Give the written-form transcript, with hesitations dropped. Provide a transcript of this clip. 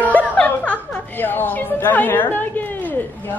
She's a tiny nugget.